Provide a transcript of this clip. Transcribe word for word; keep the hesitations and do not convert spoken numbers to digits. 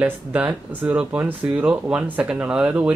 Less than zero point zero one second ആണ്. അതായത് ഒരു